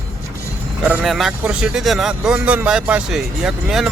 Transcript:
कारण या नागपूर सिटीत आहे ना दोन दोन बायपास आहे, एक मेन.